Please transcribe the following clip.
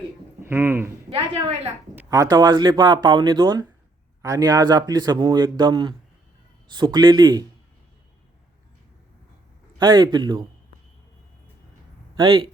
या जेवायला. आता वाजले पहा 1:45 आणि आज आपली समूह एकदम सुकलेली. अय पिल्लू, अय.